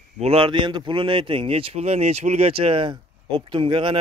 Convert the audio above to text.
Bularni endi pulini ayting. Nechi puldan nechi pulgacha? Optimga qanaqa?